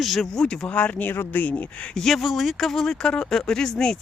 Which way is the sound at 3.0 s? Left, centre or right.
Centre.